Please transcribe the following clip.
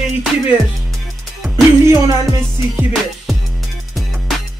2-1. Lionel Messi 2-1.